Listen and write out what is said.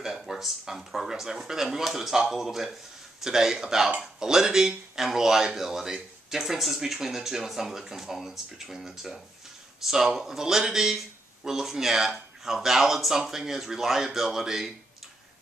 That works on programs that I work with, and we wanted to talk a little bit today about validity and reliability, differences between the two and some of the components between the two. So validity, we're looking at how valid something is. Reliability,